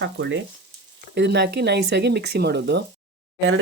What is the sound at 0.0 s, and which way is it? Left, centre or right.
Speech, right.